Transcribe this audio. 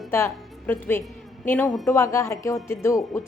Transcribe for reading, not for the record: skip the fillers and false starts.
ಪೃಥ್ವಿ, ನೀನು ಹುಟ್ಟುವಾಗ ಹರಕೆ ಹೊತ್ತಿದ್ದು.